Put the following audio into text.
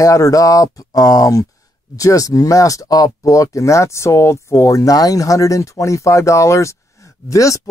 Tattered up, just messed up book, and that sold for $925. This